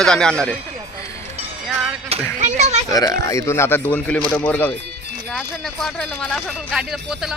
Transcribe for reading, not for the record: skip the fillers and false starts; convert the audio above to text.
आम्ही आणणार आहे. तर इथून आता 2 किलोमीटर मोरगाव आहे. असं नको वाटलं मला, असं वाटलं गाडीला पोतं.